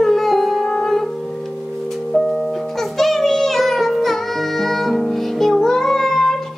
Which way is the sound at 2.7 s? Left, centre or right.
Centre.